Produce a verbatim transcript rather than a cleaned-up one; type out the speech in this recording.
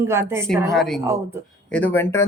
ಅಂತ ಹೇಳ್ತಾರಲ್ಲ? ಸಿಂಹ ring. ಹೌದು. ಇದು.